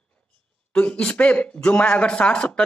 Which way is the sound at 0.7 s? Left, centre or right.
Centre.